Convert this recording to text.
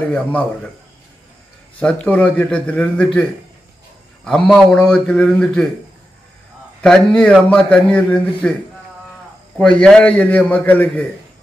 அம்மா அவர்கள் சத்துணவு திட்டத்தில் இருந்துட்டு, அம்மா உணவகத்தில் இருந்துட்டு, தண்ணீர் அம்மா தண்ணீர் இருந்துட்டு, ஏழை எளிய மக்களுக்கு.